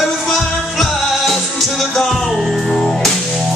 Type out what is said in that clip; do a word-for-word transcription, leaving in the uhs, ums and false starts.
With fireflies until they're gone.